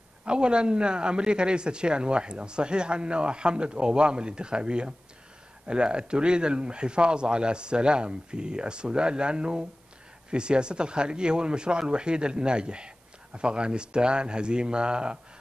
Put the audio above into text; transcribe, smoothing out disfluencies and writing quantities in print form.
أولا، أمريكا ليست شيئا واحدا. صحيح أن حملة أوباما الانتخابية تريد الحفاظ على السلام في السودان، لأنه في سياستها الخارجية هو المشروع الوحيد الناجح. أفغانستان هزيمة.